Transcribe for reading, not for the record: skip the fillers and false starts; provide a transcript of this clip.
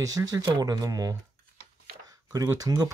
실질적으로는 뭐 그리고 등급.